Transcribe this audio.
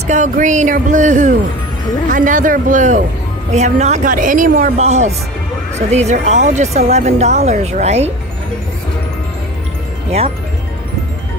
Go green or blue. Another blue. We have not got any more balls. So these are all just $11, right? Yep.